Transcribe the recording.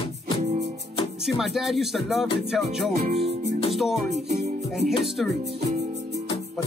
You see, my dad used to love to tell jokes and stories and histories. But